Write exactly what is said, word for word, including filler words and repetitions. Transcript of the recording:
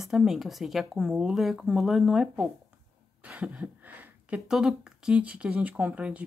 Também, que eu sei que acumula e acumula não é pouco. Porque todo kit que a gente compra de